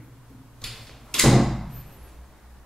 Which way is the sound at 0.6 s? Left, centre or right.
Centre.